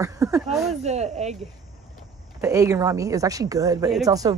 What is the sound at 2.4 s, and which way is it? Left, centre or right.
Speech, centre.